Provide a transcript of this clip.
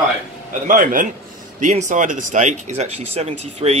At the moment, the inside of the steak is actually 73